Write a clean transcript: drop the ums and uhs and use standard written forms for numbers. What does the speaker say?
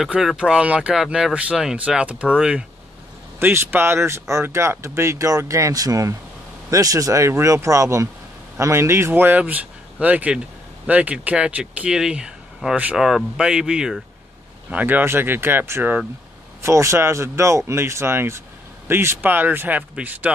A critter problem like I've never seen south of Peru. These spiders are got to be gargantuan. This is a real problem. I mean, these webs, they could catch a kitty or a baby, or my gosh, they could capture a full-size adult in these things. These spiders have to be stopped.